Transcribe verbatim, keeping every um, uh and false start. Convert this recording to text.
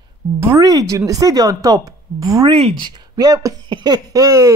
Bridge, see the on top bridge where.